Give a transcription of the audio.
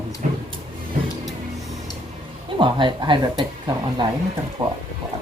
นี่หมอให้แบบเป็ดเครื่องออนไลน์ไม่ต้องปอ